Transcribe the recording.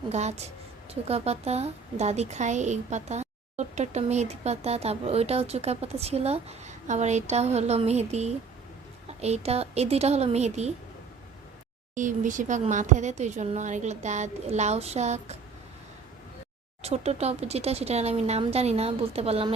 গাছ, চুকা পাতা দাদি খায় এই পাতা, ছোট্ট একটা মেহেদি পাতা, তারপর ওইটাও চুকা পাতা ছিল, আবার এটা হলো মেহেদি, এই দুইটা হলো মেহেদি, বেশিরভাগ মাথায় দেয় তো এই জন্য। আর এগুলো দাঁত, লাউ শাক, ছোট্ট টব যেটা, সেটার আমি নাম জানি না, বলতে পারলাম না।